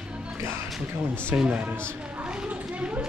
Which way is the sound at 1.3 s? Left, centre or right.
Right.